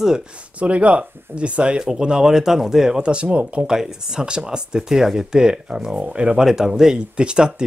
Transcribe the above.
それが実際行われたので、私も今回参加しますって手を挙げて、選ばれたので行ってきたって。